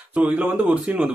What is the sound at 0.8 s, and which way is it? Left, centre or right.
Speech, centre.